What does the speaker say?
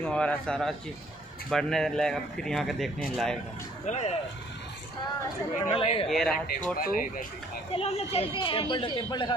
वगैरह सारा चीज़ बढ़ने लगेगा, फिर यहाँ का देखने लायक है। ये रहा छोटू। चलो हम लोग चलते हैं।